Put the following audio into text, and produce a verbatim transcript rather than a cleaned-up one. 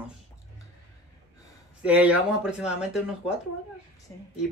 Eh, llevamos aproximadamente unos cuatro años. Sí. Y